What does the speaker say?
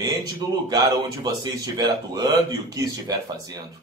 Do lugar onde você estiver atuando e o que estiver fazendo.